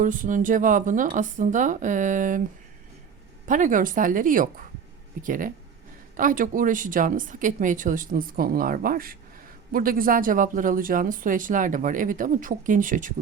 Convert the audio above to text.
Sorusunun cevabını aslında para görselleri yok bir kere. Daha çok uğraşacağınız, hak etmeye çalıştığınız konular var. Burada güzel cevaplar alacağınız süreçler de var. Evet ama çok geniş açıklayacağım.